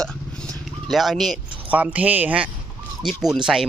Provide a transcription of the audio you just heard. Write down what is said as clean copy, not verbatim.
แล้วอันนี้ความเท่ฮะ ญี่ปุ่นใส่